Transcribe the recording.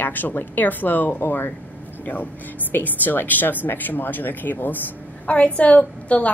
Actual like airflow or, you know, space to like shove some extra modular cables. All right, so the